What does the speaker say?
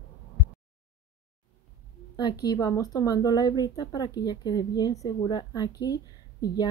Aquí vamos tomando la hebrita para que ya quede bien segura aquí y ya.